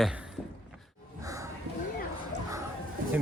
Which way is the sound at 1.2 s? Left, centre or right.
Centre.